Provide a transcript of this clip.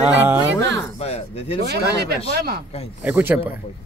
Vaya, decirle un poema. Poema. Escuchen pues.